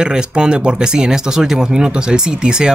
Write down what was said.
Responde porque sí, en estos últimos minutos el City se ha